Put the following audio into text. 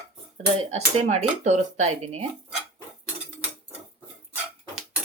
ಅದು ಅಷ್ಟೇ ಮಾಡಿ ತೋರಿಸ್ತಾ ಇದ್ದೀನಿ.